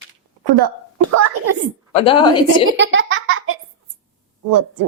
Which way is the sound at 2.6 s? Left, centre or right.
Right.